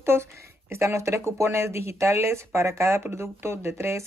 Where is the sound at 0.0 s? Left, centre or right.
Right.